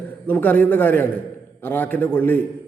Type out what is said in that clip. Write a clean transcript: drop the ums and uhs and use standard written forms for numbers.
നമുക്കറിയുന്ന കാര്യമാണ്. അറാക്കിന്റെ കൊള്ളി.